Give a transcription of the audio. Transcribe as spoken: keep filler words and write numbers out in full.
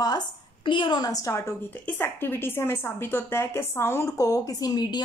आवाज़ क्लियर होना स्टार्ट होगी। तो इस एक्टिविटी से हमें साबित होता है कि साउंड को किसी मीडियम।